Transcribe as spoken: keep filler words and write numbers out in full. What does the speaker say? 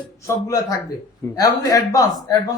সবগুলা থাকবে এবং অ্যাডভান্স অ্যাডভান্স।